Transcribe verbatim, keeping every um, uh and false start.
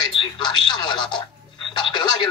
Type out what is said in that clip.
Pèdi, m pa janm wè l ankò. Paske lage.